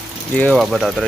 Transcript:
એવા બધા.